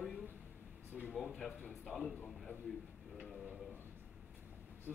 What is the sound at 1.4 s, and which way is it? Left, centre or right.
Speech, left.